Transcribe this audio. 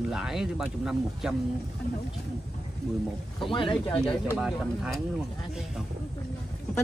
Lãi thì 30 năm 111 tỷ chia cho 300 tháng đúng không?